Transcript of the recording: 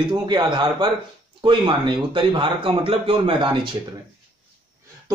ऋतुओं के आधार पर कोई मान नहीं। उत्तरी भारत का मतलब केवल मैदानी क्षेत्र में। तो।